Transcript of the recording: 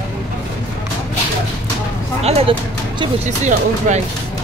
I'll let the Chibuchi see your own price.